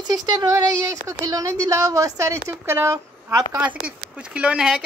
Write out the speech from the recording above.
Sister रो रही है, इसको खिलौने दिलाओ बहुत सारे, चुप कराओ। आप कहाँ से कुछ खिलौने हैं क्या?